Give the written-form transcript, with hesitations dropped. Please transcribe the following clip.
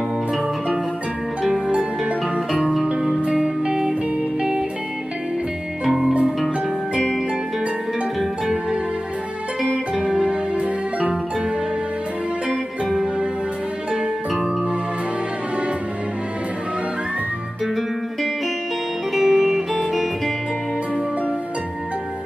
(no speech)